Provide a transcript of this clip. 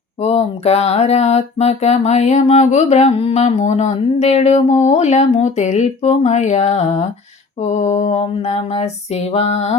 ఓంకారాత్మకమయమగు బ్రహ్మమునొందెడు మూలము తెల్పుమయా. ఓం నమః శివాయ.